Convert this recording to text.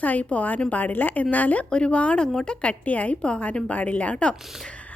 ആയി പോകാനും പാടില്ല, എന്നാൽ ഒരുപാട് അങ്ങോട്ട് കട്ടിയായി പോകാനും പാടില്ല കേട്ടോ.